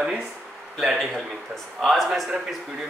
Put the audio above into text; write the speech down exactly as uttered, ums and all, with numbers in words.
Is Platyhelminthes. आज मैं सिर्फ इस वीडियो।